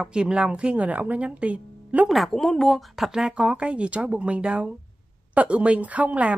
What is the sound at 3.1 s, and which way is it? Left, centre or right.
A woman's voice, centre.